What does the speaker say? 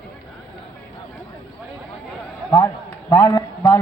Ball ball ball.